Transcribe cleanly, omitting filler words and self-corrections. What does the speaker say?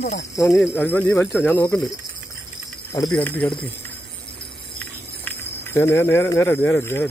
ആ നീ വലിച്ചോ, ഞാൻ നോക്കുന്നുണ്ട്. അടുപ്പി അടുപ്പി അടുപ്പി. നേരെ നേരെ നേരെ നേരെ നേരെ.